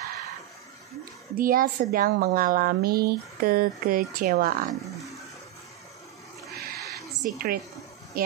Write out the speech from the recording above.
Dia sedang mengalami kekecewaan. Secret.